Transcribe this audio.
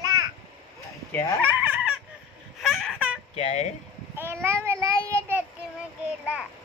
क्या क्या है? एला वेला ये धरती में गेला.